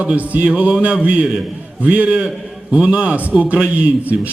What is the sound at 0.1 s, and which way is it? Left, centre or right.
Speech, right.